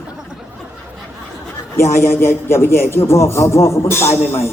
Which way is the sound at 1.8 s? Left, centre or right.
Left.